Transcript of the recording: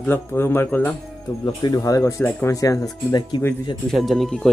Blog প্রথমবার করলাম, তো ব্লগটা একটু ভালো করছি, like comment share subscribe. দেখ কী করি তুষার, তুষার জানে কী করে।